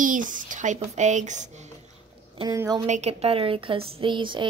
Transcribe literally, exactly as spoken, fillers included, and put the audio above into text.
These type of eggs, and then they'll make it better because these eggs.